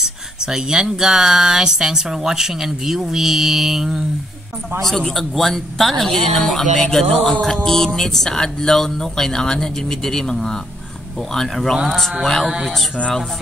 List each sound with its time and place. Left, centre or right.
0.0 s a sound: centre
1.0 s speech: centre
4.8 s a man's voice: centre